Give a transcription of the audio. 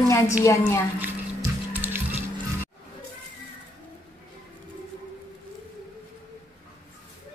Penyajiannya.